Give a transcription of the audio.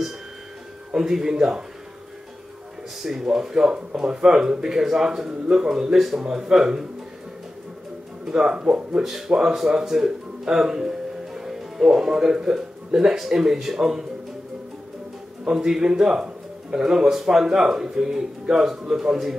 On DeviantArt. Let's see what I've got on my phone, because I have to look on the list on my phone that what else I have to what am I going to put the next image on DeviantArt? I don't know. Let's find out. If you guys look on